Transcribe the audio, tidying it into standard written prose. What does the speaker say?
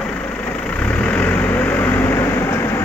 (no speech)